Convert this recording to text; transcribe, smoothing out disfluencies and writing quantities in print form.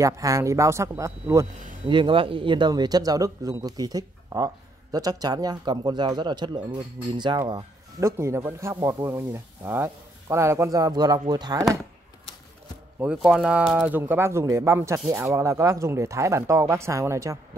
Đẹp, hàng thì bao sắc các bác luôn. Nhưng các bác yên tâm về chất dao Đức, dùng cực kỳ thích. Đó, rất chắc chắn nhá, cầm con dao rất là chất lượng luôn. Nhìn dao ở Đức nhìn nó vẫn khác bọt luôn, các nhìn này. Đấy, con này là con dao vừa lọc vừa thái này. Một cái con dùng các bác dùng để băm chặt nhẹ hoặc là các bác dùng để thái bản to, các bác xài con này cho.